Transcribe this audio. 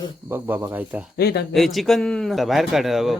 बघ बाबा काय तर. ए, चिकन बाहेर काढ.